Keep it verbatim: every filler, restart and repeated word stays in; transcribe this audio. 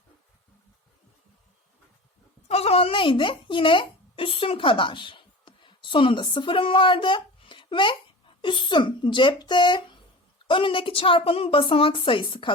O zaman neydi? Yine üssüm kadar. Sonunda sıfırım vardı ve üssüm cepte, önündeki çarpanın basamak sayısı kadar.